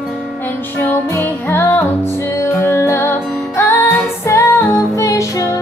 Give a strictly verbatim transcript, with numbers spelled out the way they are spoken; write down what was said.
And show me how to love unselfishly.